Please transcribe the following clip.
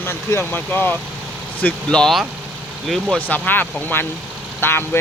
มันเครื่องมันก็ สึกหรอ หรือหมดสภาพของมันตามเว